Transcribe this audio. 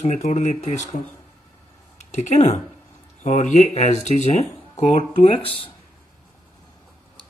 में तोड़ लेते हैं इसको, ठीक है ना। और ये as it is है cot 2x।